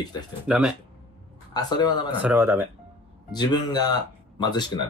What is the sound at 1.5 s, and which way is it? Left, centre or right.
Speech, centre.